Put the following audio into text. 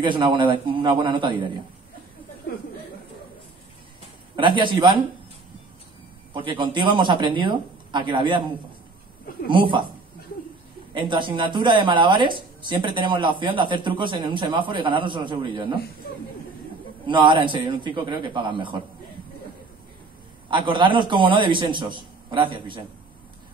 Que es una buena nota diaria. Gracias, Iván, porque contigo hemos aprendido a que la vida es muy fácil. Muy fácil. En tu asignatura de malabares siempre tenemos la opción de hacer trucos en un semáforo y ganarnos unos eurillos, ¿no? No, ahora en serio, en un circo creo que pagan mejor. Acordarnos, como no, de Vicensos. Gracias, Vicent.